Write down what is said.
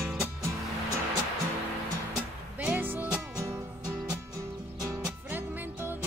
Beso, fragmento.